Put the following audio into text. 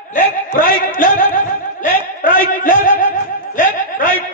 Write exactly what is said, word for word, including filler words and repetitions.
Left, right, left, left, right, left, left, right.